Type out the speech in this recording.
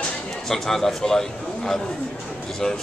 Sometimes I feel like I deserve.